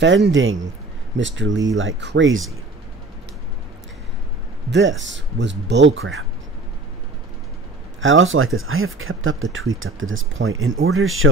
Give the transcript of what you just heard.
Defending Mr. Lee like crazy. This was bullcrap. I also like this. I have kept up the tweets up to this point in order to show